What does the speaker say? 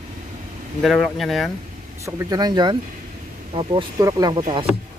Yung dalawa lock niya na yan. Sukbit nyo lang dyan. Tapos tulak lang pataas.